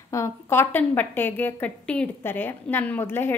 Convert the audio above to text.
Cotton ಬಟ್ಟೆಗೆ ಕಟ್ಟಿ ಇಡ್ತಾರೆ. ನಾನು ಮೊದಲೇ.